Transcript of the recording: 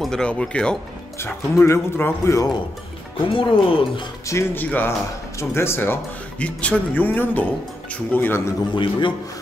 한번 들어가 볼게요. 자, 건물 내부 들어왔고요. 건물은 지은 지가 좀 됐어요. 2006년도 준공이 났는 건물이고요.